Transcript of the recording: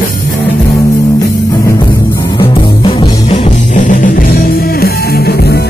(no speech)